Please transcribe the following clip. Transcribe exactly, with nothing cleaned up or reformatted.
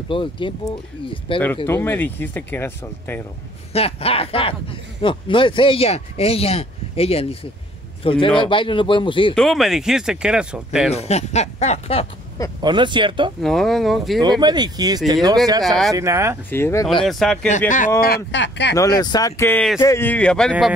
Todo el tiempo y espero que Pero tú me dijiste que eras soltero. No, no es ella, ella, ella dice. Soltero No. al baile no podemos ir. Tú me dijiste que eras soltero. ¿O no es cierto? No, no, sí. Tú me dijiste, no sí, es verdad. seas así, nada. Sí, es verdad. No le saques, viejón. No le saques. ¿Qué? Y aparte, Eh.